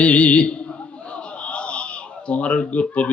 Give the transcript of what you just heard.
তোঁয়ার উগ্গা।